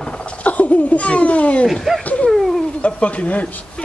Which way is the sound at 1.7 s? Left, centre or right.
Centre.